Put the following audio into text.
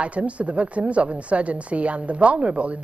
Items to the victims of insurgency and the vulnerable in